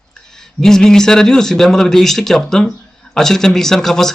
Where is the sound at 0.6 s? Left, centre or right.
Centre.